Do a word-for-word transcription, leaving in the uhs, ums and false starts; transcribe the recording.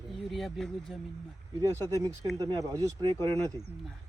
Urea ભેગું જમીનમાં. Urea સાથે મિક્સ કરીને તમે આપો. હજુ સ્પ્રે કર્યો નથી? ના.